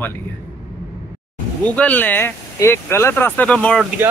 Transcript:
वाली है। गूगल ने एक गलत रास्ते पे मोड़ दिया।